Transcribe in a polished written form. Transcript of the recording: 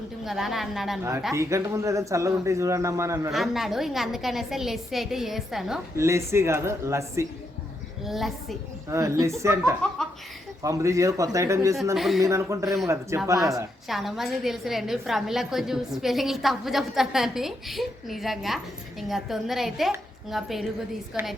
ఉంటుంది కదా అని అన్నాడు అనమాట. టీ కంటే ముందు ఏదైనా చల్లగా ఉంటే చూడండి అమ్మా అని అన్నాడు. అన్నాడు. ఇంకా అందుకనేసి లెస్సి అయితే చేస్తాను. లెస్సి కాదు, లస్సి. లస్సి. లెస్సి అంట. పంపదీసి ఏదో కొత్త ఐటమ్ చేస్తుంది అనుకుని మీరు అనుకుంటారేమో కదా, చెప్పాలి కదా. చాలా మంది తెలుసులేండి ప్రమిళ కొంచెం స్పెల్లింగ్ తప్పు చెప్తానని నిజంగా. ఇంకా తొందర అయితే ఇంకా పెరుగు తీసుకొని.